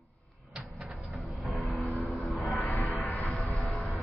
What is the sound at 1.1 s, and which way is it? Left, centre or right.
Vehicle, centre.